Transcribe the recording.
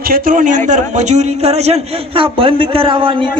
ખેતરોની અંદર મજૂરી કરે છે ને, આ બંધ કરાવવા નીકળ્યો.